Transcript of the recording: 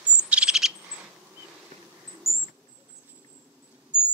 (no speech)